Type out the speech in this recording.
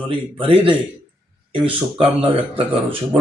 ઝોલી ભરી દે એવી શુભકામના વ્યક્ત કરું છું.